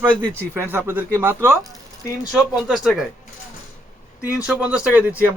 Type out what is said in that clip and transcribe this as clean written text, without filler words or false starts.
Price দিচ্ছি friends আপনাদেরকে মাত্র 350 টাকায়, 350 টাকায় দিচ্ছি।